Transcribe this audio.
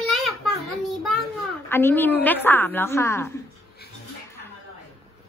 แล้วอยากปั่งอันนี้บ้างอ่ะ อันนี้มีเลข3แล้วค่ะ